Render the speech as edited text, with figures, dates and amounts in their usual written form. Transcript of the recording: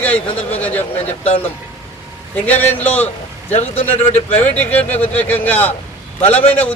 ఈ సందర్భంగా మేము చెప్తా ఉన్నాం. సింగరేణిలో జరుగుతున్నటువంటి ప్రైవేటీకరణకు వ్యతిరేకంగా బలమైన.